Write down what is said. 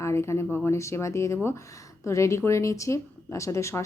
আর এখানে ভগবানের সেবা দিয়ে দেবো। তো রেডি করে নিচ্ছি, তার সাথে।